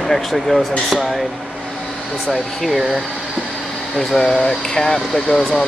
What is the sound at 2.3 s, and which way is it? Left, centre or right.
Speech, centre.